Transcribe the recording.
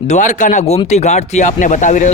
દ્વારકાના ગોમતી ઘાટથી આપને બતાવી રહ્યો.